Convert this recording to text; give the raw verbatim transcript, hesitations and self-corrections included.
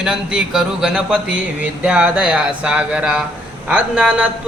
विनंती करू गणपती विद्यादया सागरा. अज्ञानत्व.